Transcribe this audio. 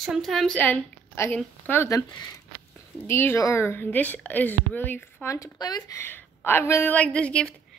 Sometimes, and I can play with them. This is really fun to play with. I really like this gift.